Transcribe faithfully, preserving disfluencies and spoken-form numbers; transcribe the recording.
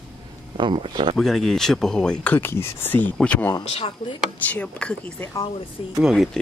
Oh my god. We're gonna get Chip Ahoy cookies. C. Which one? Chocolate chip cookies. They all with a C. We're gonna get